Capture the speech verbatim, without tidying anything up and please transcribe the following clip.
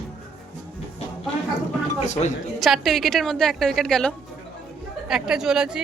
চারটে উইকেটের মধ্যে একটা উইকেট গেল, একটা জুওলজি।